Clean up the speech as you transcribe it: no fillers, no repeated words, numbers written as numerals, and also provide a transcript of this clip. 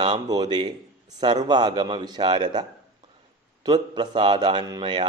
ആംബോധേ സർവാഗമ വിശാരദ ത്വത്പ്രസാദാന്മയാ.